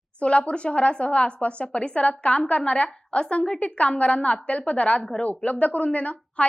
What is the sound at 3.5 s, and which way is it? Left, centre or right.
A woman's voice, left.